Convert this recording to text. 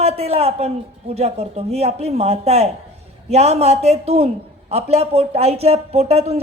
मातेला आपण पूजा करतो. ही आपली माता आहे. या मातेतून आपल्या आईच्या पोटातून.